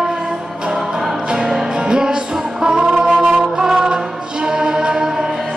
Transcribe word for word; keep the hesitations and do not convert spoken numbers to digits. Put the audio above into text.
Jezu, kocham Cię.